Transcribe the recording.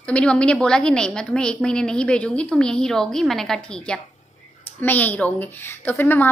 तो मेरी मम्मी ने बोला कि नहीं, मैं तुम्हें एक महीने नहीं भेजूंगी, तुम यहीं रहोगी। मैंने कहा ठीक है, मैं यहीं रहूँगी। तो फिर मैं वहाँ।